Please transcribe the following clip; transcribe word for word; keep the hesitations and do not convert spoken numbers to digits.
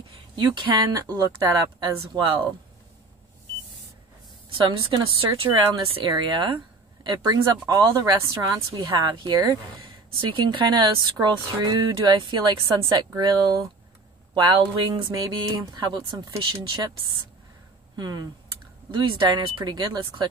You can look that up as well. So I'm just gonna search around this area. It brings up all the restaurants we have here. So you can kinda scroll through. Do I feel like Sunset Grill, Wild Wings maybe? How about some fish and chips? Hmm. Louis Diner's pretty good. Let's click.